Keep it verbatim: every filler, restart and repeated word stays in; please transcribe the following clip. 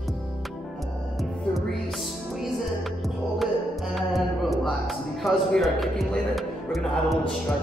And three, squeeze it, hold it, and relax. And because we are kicking later, we're gonna add a little stretch.